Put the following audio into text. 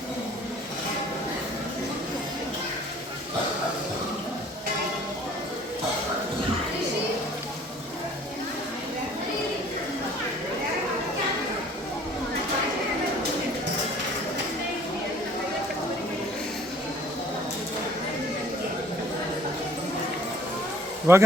ಇವಾಗ.